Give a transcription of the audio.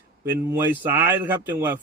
เป็นมวยซ้ายนะครับ จังหวะ